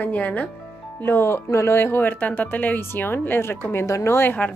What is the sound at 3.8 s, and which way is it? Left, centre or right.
Speech, left.